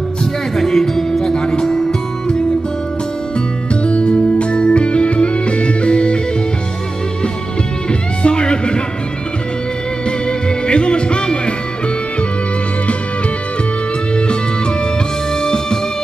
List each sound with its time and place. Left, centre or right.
0.6 s music: centre
1.2 s music: left
3.8 s music: left
7.9 s music: left
10.7 s music: left
14.1 s music: left
15.4 s music: left